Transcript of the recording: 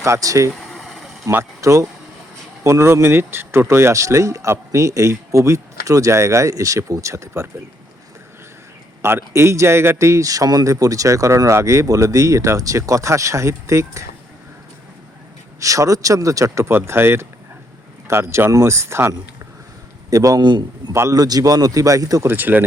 কাছে, মাত্র 15 মিনিট টোটোয় আসলেই আপনি এই পবিত্র জায়গায় এসে পৌঁছাতে পারবেন। আর এই জায়গাটি সম্বন্ধে পরিচয় করানোর আগে বলে দিই, এটা হচ্ছে কথা সাহিত্যিক শরৎচন্দ্র চট্টোপাধ্যায়ের তার জন্মস্থান এবং বাল্যজীবন অতিবাহিত করেছিলেন।